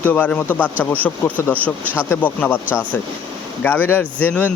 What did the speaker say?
দ্বিতীয়বারের মতো বাচ্চা প্রসব করছে দর্শক, সাথে বকনা বাচ্চা আছে। গাভীটার জেনুইন।